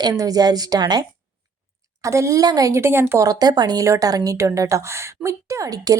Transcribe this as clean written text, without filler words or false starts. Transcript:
എന്ന് വിചാരിച്ചിട്ടാണേ. അതെല്ലാം കഴിഞ്ഞിട്ട് ഞാൻ പുറത്തെ പണിയിലോട്ട് ഇറങ്ങിയിട്ടുണ്ട് കേട്ടോ. മുറ്റം അടിക്കൽ.